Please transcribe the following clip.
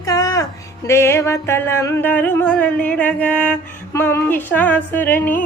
దేవతలందరూ మొరలిడగా మహిషాసురుని.